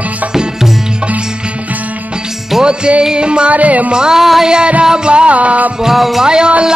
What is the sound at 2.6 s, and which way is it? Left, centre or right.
Music, right.